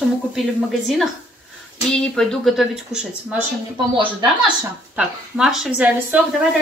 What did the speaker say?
Мы купили в магазинах. И пойду готовить кушать. Маша мне поможет, да, Маша? Так, Маша взяли сок. Давай, давай.